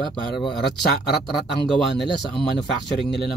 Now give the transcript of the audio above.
Para rat-rat ang gawa nila sa ang manufacturing nila ng